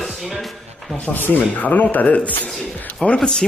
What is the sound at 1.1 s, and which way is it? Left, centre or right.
Speech, left.